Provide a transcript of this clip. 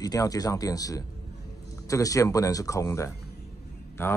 一定要接上电视，这个线不能是空的。然后。